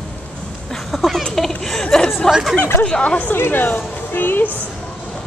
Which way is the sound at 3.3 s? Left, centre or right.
Left.